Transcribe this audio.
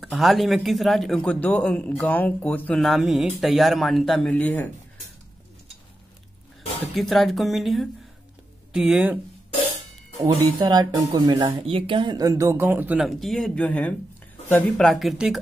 हाल ही में किस राज्य को दो गांव को सुनामी तैयार मान्यता मिली है? तो किस राज्य को मिली है? तो ये उड़ीसा राज्य को मिला है। ये क्या है? दो गांव सुनामी, ये जो है सभी प्राकृतिक।